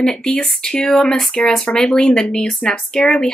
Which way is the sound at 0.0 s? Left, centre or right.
Centre.